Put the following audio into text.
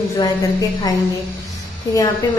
Enjoy करके खाएंगे। फिर यहाँ पे।